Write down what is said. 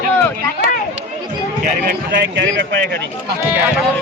Carry bag कुठं आहे? Carry bag पाहिजे एखादी.